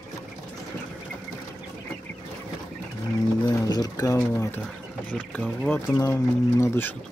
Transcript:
Да, жарковато. Жарковато, нам надо что-то.